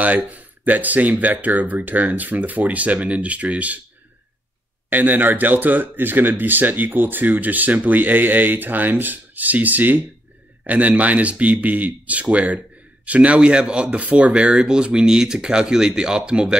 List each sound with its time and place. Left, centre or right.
0.0 s speech: right
4.8 s speech: right
13.9 s speech: right